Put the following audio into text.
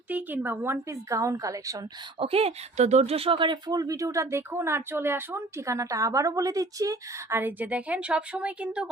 কিংবা one piece gown collection. Okay, তো ধৈর্য সহকারে ফুল ভিডিওটা দেখুন আর চলে আসুন। ঠিকানাটা আবারও বলে দিচ্ছি। আর এই যে দেখেন, সব সময় কিন্তু।